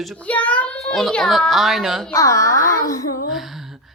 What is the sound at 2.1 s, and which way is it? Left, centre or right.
Speech, left.